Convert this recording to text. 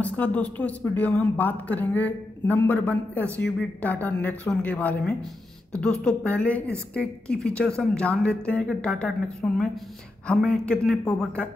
नमस्कार दोस्तों, इस वीडियो में हम बात करेंगे number 1 SUV Tata Nexon के बारे में। तो दोस्तों पहले इसके की फीचर्स हम जान लेते हैं कि टाटा नेक्सॉन में हमें कितने पावर का